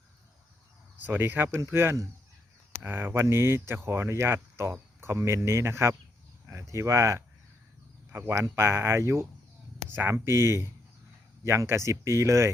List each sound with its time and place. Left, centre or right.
1.0 s speech: right
8.1 s speech: right